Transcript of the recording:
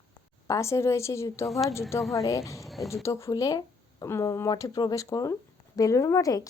পাশে রয়েছে জুতো ঘর। জুতো ঘরে জুতো খুলে মঠে প্রবেশ করুন। বেলুড় মঠে।